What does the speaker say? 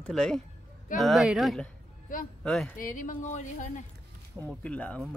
Thế lấy. Bề rồi. Ơi. Để đi mà ngồi đi hơn này. Có một cái lá mà.